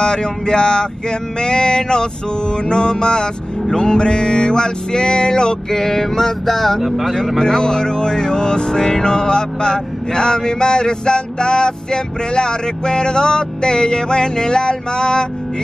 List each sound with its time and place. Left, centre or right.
0.0 s music: left
6.8 s speech: centre
7.3 s music: centre